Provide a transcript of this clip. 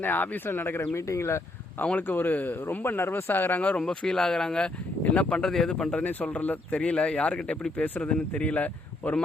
ஆஃபீஸில் நடக்கிற மீட்டிங்கில் அவங்களுக்கு ஒரு ரொம்ப நர்வஸ் ஆகுறாங்க, ரொம்ப ஃபீல் ஆகுறாங்க. என்ன பண்ணுறது எது பண்ணுறதுனே சொல்கிறதுல தெரியல, யார்கிட்ட எப்படி பேசுகிறதுன்னு தெரியல. ஒரு.